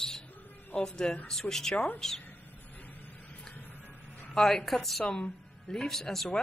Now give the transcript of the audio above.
Of the Swiss chard. I cut some leaves as well.